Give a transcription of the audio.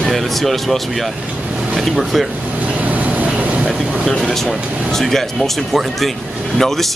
Okay, let's see what else we got. I think we're clear. I think we're clear for this one. So you guys, most important thing, know the